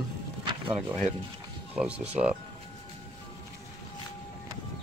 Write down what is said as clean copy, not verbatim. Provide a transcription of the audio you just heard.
I'm going to go ahead and close this up.